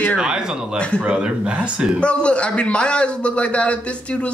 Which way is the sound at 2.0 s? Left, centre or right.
Left.